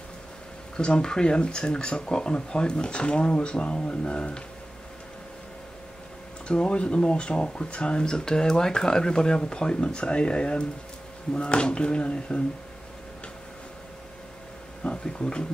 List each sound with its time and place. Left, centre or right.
0.7 s speech: left
6.4 s speech: left
14.8 s a sound: left